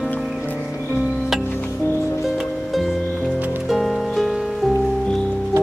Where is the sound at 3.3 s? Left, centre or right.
Right.